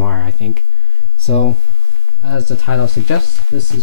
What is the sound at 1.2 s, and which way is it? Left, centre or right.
Speech, left.